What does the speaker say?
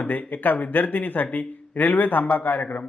एका विद्यार्थिनीसाठी रेल्वे थांबा कार्यक्रम.